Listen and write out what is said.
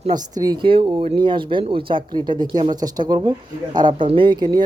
আপনার স্ত্রীকে ও নিয়ে আসবেন, ওই চাকরিটা দেখি আমরা চেষ্টা করব। আর আপনার মেয়েকে নিয়ে।